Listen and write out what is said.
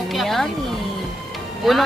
Yummy. Puno.